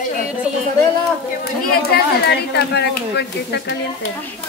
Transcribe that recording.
Queso mozzarella. Y echársela ahorita para que, porque está caliente.